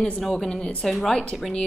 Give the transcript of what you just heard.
Is an organ in its own right. It renews.